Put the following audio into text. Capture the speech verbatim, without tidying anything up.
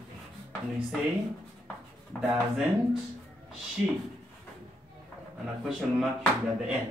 And we say, doesn't she? And a question mark should be at the end.